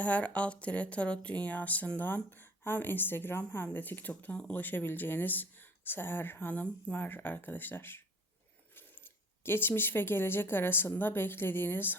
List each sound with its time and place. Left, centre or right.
0.0 s speech: left
9.4 s speech: left